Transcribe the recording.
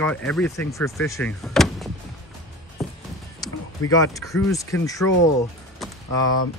Got everything for fishing. We got cruise control,